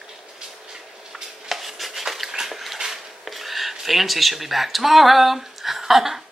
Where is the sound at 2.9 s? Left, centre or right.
Centre.